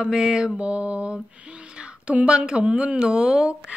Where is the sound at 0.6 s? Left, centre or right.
Right.